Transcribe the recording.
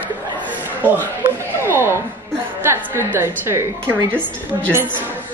Oh. That's good though too. Can we just...